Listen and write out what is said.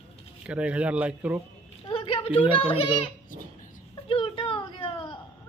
कह रहा 1000 लाइक करो, 3000 कमेंट करो। झूठा हो गया।